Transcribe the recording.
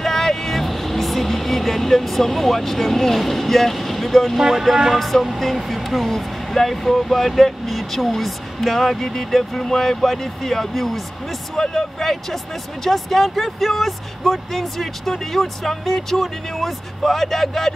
Life. Me see the Eden them, so me watch them move. Yeah, me don't know them have something to prove. Life over death me choose. Nah give the devil my body fi abuse. Me soul of righteousness, me just can't refuse. Good things reach to the youths from me through the news. Father God.